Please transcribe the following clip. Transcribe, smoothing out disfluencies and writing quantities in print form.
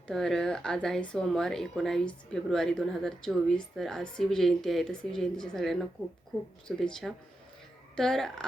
तर आज आहे सोमवार, 19 फेब्रुवारी 2024. तर आज शिवजयंती आहे. तर शिवजयंतीच्या सगळ्यांना खूप खूप शुभेच्छा. तर.